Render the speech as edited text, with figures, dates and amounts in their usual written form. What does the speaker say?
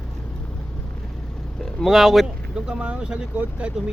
Mga wit. Doon ka mga sa likod kahit.